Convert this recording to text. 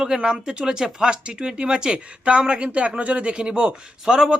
নামতে চলেছে ফার্স্ট টি-20 ম্যাচে, তা আমরা কিন্তু এক নজরে দেখে নিব। সর্বপ্রথম।